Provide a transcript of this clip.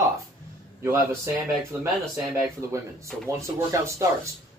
Off. You'll have a sandbag for the men, a sandbag for the women. So once the workout starts,